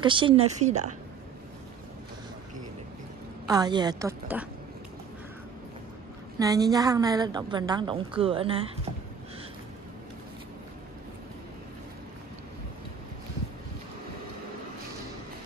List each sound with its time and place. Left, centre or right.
0.0 s a woman's voice: centre
3.4 s a woman's voice: centre
6.4 s a woman's voice: centre